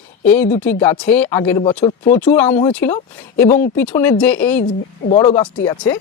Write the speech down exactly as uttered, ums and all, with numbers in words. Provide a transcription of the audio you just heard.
এই দুটি গাছে আগের বছর প্রচুর আম হয়েছিল এবং পিছনের যে এই বড় গাছটি আছে।